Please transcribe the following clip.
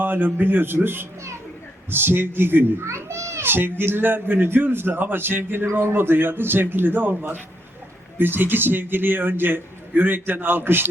Malum biliyorsunuz sevgi günü. Sevgililer günü diyoruz da ama sevginin olmadığı yerde sevgili de olmaz. Biz iki sevgiliyi önce yürekten alkışlayalım.